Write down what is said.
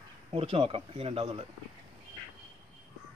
മുറിച്ച് നോക്കാം എങ്ങനെ ഉണ്ടാവുന്നുള്ളത്.